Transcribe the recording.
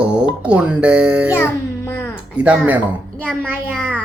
തോക്കുണ്ട്. ഇതമ്മയാണോ?